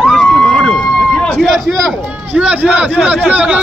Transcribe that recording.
지우야, 지우야, 지우야, 지우야, 지우야, 지우야.